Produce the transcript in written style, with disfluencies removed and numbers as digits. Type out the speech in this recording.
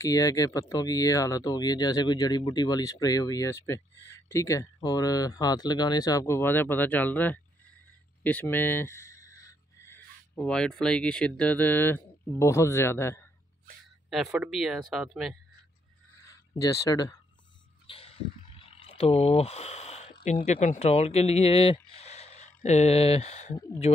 किया है कि पत्तों की ये हालत हो गई है जैसे कोई जड़ी बूटी वाली स्प्रे हुई है इस पर, ठीक है। और हाथ लगाने से आपको वाज़ेह पता चल रहा है इसमें वाइट फ्लाई की शिद्दत बहुत ज़्यादा है। एफर्ट भी है साथ में जैसड। तो इनके कंट्रोल के लिए जो।